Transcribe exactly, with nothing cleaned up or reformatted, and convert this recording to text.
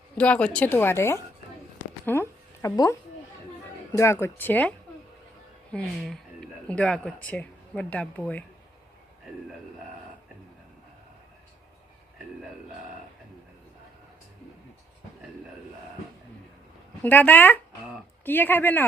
দোয়া করছে তো আরে। হুম আব্বু দোয়া করছে, হুম দোয়া করছে বড্ডা আব্বু। দাদা কি খাবে না?